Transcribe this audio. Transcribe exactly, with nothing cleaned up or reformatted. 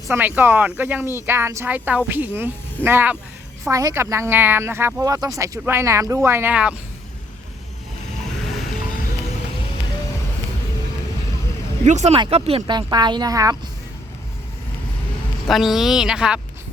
สมัยก่อนก็ยังมีการใช้เตาผิงนะครับ ไฟให้กับนางงามนะคะ เพราะว่าต้องใส่ชุดว่ายน้ำด้วยนะครับ ยุคสมัยก็เปลี่ยนแปลงไปนะครับ ตอนนี้นะครับ